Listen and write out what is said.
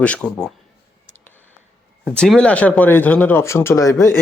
প্রবেশ করব। জিমেলে আসার পরে এই ধরনের অপশন চলে আসবে।